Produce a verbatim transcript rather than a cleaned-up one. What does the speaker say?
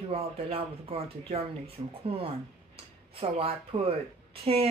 You all that I was going to germinate some corn. So I put ten.